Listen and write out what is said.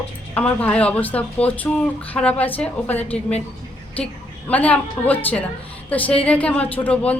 আমার ভাইয়ের অবস্থা প্রচুর খারাপ আছে, ওখানে ট্রিটমেন্ট ঠিক মানে হচ্ছে না। তো সেই দেখে আমার ছোটো বোন।